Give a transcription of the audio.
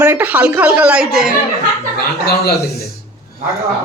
একটা হালকা হালকা লাগছে। গানটা দারুণ লাগছে খেতে।